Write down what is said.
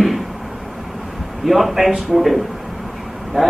New York Times quoted.